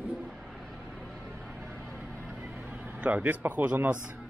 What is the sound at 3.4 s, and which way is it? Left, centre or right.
Speech, right.